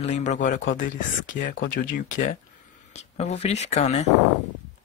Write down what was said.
Lembro agora qual deles que é, qual diodinho que é. Mas vou verificar, né?